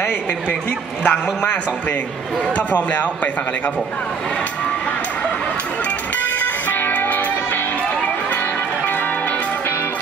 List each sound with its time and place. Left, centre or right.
1.0 s a man's voice: left
6.4 s music: left